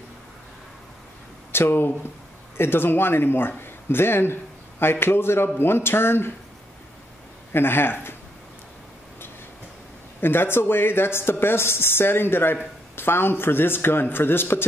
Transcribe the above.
Till it doesn't want anymore. Then I close it up one turn and a half. And that's the way, that's the best setting that I found for this gun, for this particular.